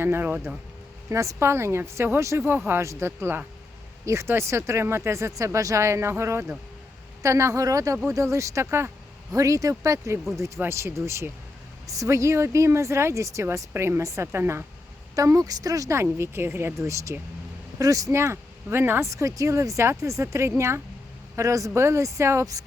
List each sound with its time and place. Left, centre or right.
0.0 s speech: right
1.1 s speech: right
2.4 s speech: right